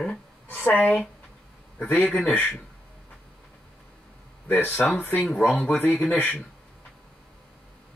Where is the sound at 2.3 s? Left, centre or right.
Left.